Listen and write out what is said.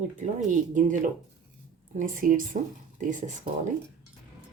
వీటిలో ఈ గింజలు సీడ్స్ తీసేసుకోవాలి.